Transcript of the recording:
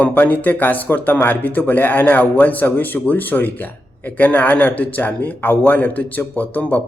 কোম্পানিতে কাজ করতাম আরবিতে বলে আনা আউয়াল সাবি সুগুল শরিকা। এখানে আনা অর্থ হচ্ছে আমি, আউয়াল অর্থ হচ্ছে প্রথম বা।